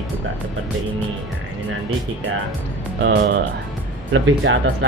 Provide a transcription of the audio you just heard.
Dibuka seperti ini. Nah, ini nanti jika lebih ke atas.